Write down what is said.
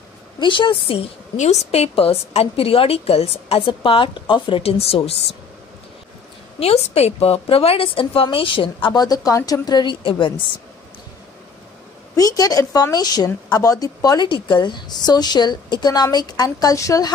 We shall see newspapers and periodicals as a part of written source. Newspaper provides us information about the contemporary events. We get information about the political, social, economic and cultural.